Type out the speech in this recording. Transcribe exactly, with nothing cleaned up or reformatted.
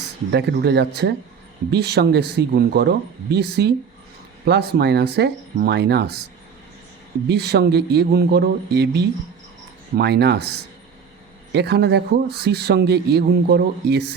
Bracket উঠে যাচ্ছে। বির সঙ্গে সি গুণ করো, বিসি, প্লাস মাইনাসে মাইনাস। বির সঙ্গে এ গুণ করো, A B, minus. এখানে দেখো, সির সঙ্গে এ গুণ করো, এসি।